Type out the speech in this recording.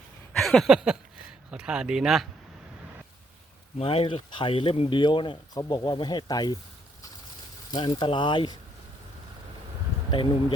เขาท่าดีนะ ไม้ไผ่เล่มเดียวเนี่ยเขาบอกว่าไม่ให้ไต่ มันอันตราย แต่หนุ่ม